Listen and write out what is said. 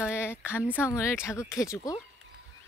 저의 감성을 자극해주고.